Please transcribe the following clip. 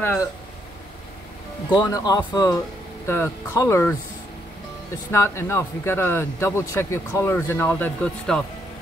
Going off of the colors, it's not enough. You gotta double check your colors and all that good stuff.